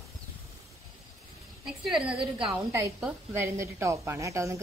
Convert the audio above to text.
Next വരുന്നത് ഒരു gown type വരുന്നൊരു ടോപ്പാണ് കേട്ടോ. നിങ്ങൾക്ക്.